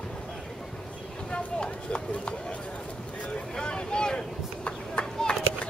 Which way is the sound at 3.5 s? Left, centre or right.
Left.